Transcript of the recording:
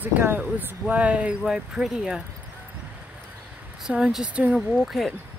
Ago it was way, way prettier. So I'm just doing a walk at